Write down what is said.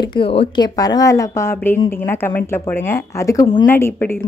இருக்குது, ஓகே பரவாயில்லப்பா அப்படின்ட்டிங்கன்னா கமெண்ட்டில் போடுங்க. அதுக்கு முன்னாடி இப்படி.